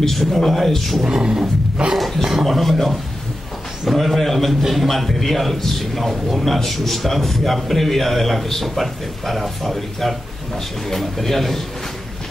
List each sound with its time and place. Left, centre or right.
0.1 s a man's voice: centre
1.0 s speech: right
1.8 s a sound: right
2.4 s a man's voice: centre